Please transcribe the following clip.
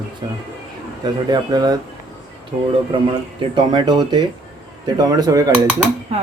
अच्छा, त्यासाठी आपल्याला थोडं प्रमाणात ते टोमॅटो होते, ते टोमॅटो सगळे काढलेत ना?